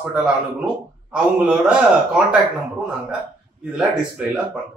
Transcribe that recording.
Hospital அணுகணும், அவங்களோட contact நம்பரும் நாங்க இதுல டிஸ்பிளேல பண்றோம்.